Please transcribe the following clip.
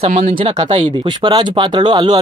సంబంధించిన కథ ఇది. పుష్పరాజ్ పాత్రలో అల్లు